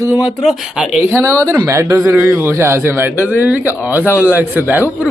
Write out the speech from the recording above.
শুধুমাত্র। আর এইখানে আমাদের ম্যাড্রাসের বেবি বসে আছে। ম্যাড্রাসের বেবিকে অসাম লাগছে, দেখো পুরো।